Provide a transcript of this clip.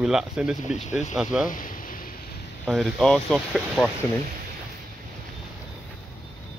Relaxing this beach is as well, and it is also fit for swimming.